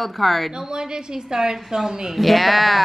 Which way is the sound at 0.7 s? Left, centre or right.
Right.